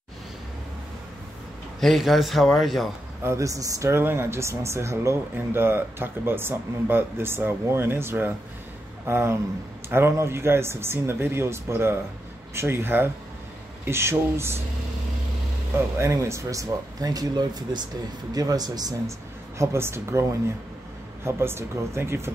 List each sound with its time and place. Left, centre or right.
1.8 s a man's voice: centre
3.3 s speech: right
3.9 s speech: right
16.0 s speech: right
18.3 s speech: right
19.6 s speech: right